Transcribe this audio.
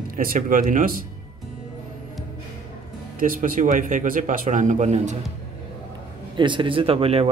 Accept गरिदिनुहोस्। त्यसपछि वाइफाईको चाहिँ पासवर्ड हान्नुपर्ने हुन्छ। यसरी चाहिँ तपाईले।